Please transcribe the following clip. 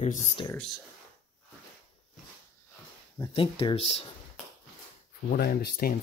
Here's the stairs. I think there's, from what I understand,